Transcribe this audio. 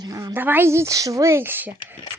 Давай їдь швидше.